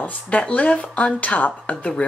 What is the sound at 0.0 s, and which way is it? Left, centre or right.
Speech, left.